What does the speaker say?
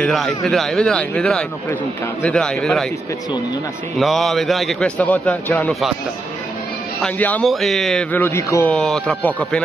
Vedrai, vedrai, vedrai, vedrai. Hanno preso un cazzo. Vedrai, vedrai. Questi spezzoni non ha senso. No, vedrai che questa volta ce l'hanno fatta. Andiamo e ve lo dico tra poco appena.